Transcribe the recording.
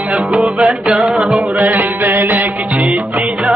Ev govenda reş belek çi.